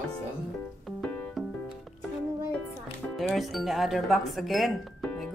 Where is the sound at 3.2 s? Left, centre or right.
Centre.